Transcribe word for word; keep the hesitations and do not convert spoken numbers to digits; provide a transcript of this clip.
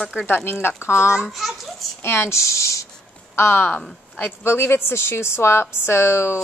Worker dot ning dot com, and sh um, I believe it's a shoe swap, so.